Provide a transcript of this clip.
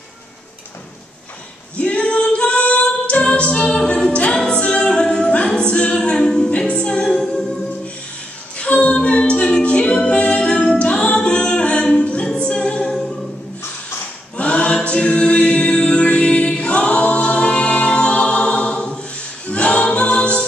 You know Dasher and Dancer and Prancer and Vixen, Comet and Cupid and Donner and Blitzen. But do you recall the most